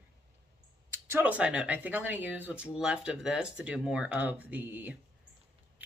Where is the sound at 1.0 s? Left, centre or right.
Centre.